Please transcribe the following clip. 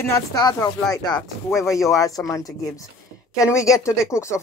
Not start off like that, whoever you are, Samantha Gibbs. Can we get to the crux of